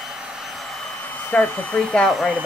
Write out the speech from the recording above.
Start to freak out right about.